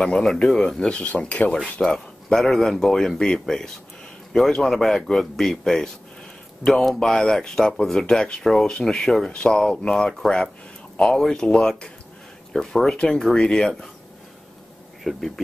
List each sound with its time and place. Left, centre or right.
0.0 s speech: centre
0.7 s speech: left
1.8 s speech: centre
9.3 s speech: centre
15.0 s speech: centre